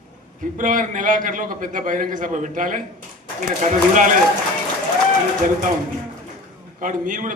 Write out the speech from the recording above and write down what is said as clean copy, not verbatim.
ఫిబ్రవరి నెలాఖరులో ఒక పెద్ద బహిరంగ సభ పెట్టాలి, ఇలా కథ చూడాలి అని జరుగుతూ ఉంది. కాబట్టి మీరు కూడా.